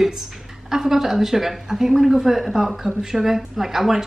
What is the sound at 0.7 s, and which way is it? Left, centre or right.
A woman's voice, centre.